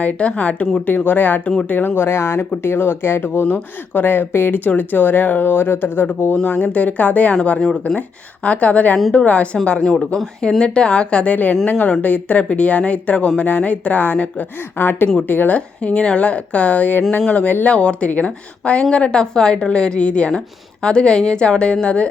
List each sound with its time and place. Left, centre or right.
0.0 s speech: left
2.0 s speech: left
3.4 s speech: left
4.6 s speech: left
6.3 s speech: left
9.8 s a woman's voice: centre
10.6 s speech: left
11.6 s speech: left
15.5 s a woman's voice: left